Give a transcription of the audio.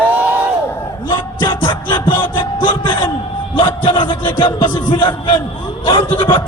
লজ্জা থাকলে পদত্যাগ করবেন, লজ্জা না থাকলে ক্যাম্পাসে ফিরে আসবেন। অন্তত।